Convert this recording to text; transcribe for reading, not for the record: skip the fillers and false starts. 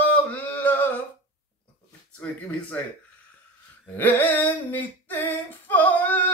Love. Wait, give me a second. Anything for